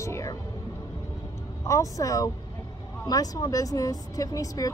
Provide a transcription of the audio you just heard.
Year. Also, my small business, Tiffany Spiritual.